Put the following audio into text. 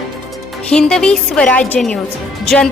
Hindavi Swarajya news.